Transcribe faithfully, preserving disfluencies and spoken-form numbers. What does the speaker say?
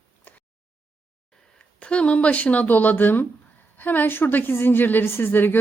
Tığımın başına doladım. Hemen şuradaki zincirleri sizlere